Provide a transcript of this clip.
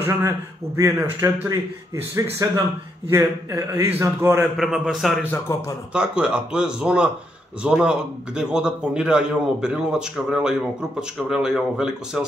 Ubijene još 4 i svih 7 je iznad gore prema Basari zakopano. Tako je, a to je zona gde voda ponire, a imamo Berilovačka vrela, imamo Krupačka vrela, imamo Veliko.